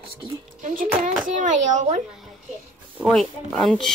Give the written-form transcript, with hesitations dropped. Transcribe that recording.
Excuse me. Can I see my yellow one? Wait, I'm.